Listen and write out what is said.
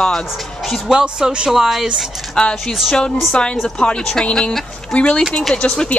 Dogs. She's well socialized. She's shown signs of potty training. We really think that just with the